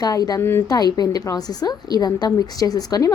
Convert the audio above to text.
ఇంకా ఇదంతా అయిపోయింది ప్రాసెస్. ఇదంతా మిక్స్ చేసేసుకొని.